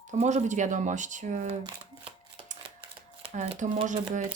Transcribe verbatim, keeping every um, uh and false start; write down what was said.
To może być wiadomość, to może być